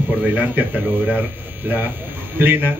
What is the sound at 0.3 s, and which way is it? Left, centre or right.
Speech, right.